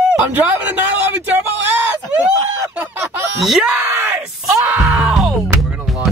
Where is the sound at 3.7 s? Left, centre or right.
Right.